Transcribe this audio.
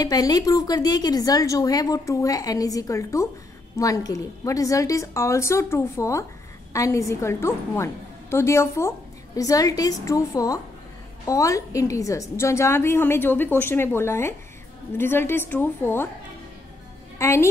पहले ही प्रूव कर दिया कि रिजल्ट जो है वो ट्रू है n is equal to 1 के लिए, but result is also true for n is equal to 1। तो therefore result is true for all integers. जो जहां भी हमें जो भी क्वेश्चन में बोला है, result is true for any।